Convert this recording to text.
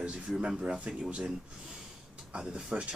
If you remember, I think he was in either the first